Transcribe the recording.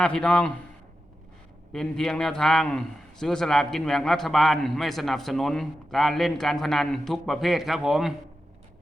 พี่น้อง เป็นเพียงแนวทางซื้อสลากกินแบ่งรัฐบาลไม่สนับสนุนการเล่นการพนันทุกประเภทครับผม